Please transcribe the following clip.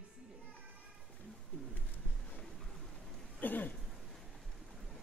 Seated.